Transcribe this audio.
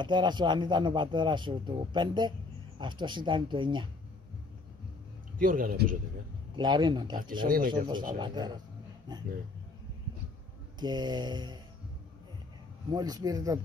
Πατέρας σου, αν ήταν ο πατέρας σου του 5, αυτός ήταν του 9. Τι όργανο έπαιζε ο Κλαρίνο κι αυτός, όπως ο πατέρας. Ναι. Και μόλις πήρε το